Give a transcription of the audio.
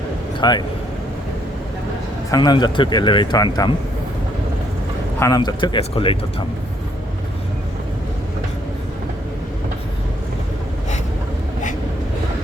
Kaj 상남자 특 엘리베이터 안 탐, 하남자 특 에스컬레이터 탐.